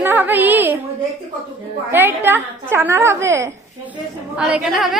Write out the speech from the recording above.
হবে এইটা চানার হবে, আর এখানে হবে।